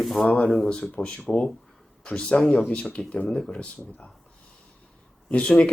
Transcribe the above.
방황하는 것을 보시고 불쌍히 여기셨기 때문에 그렇습니다. 예수님께서